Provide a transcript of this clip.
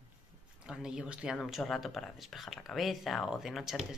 Cuando llevo estudiando mucho rato para despejar la cabeza o de noche antes.